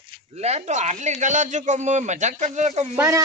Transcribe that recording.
લે તો આટલી ગલત છું કે હું મજાક કરતો હતો કે પણ.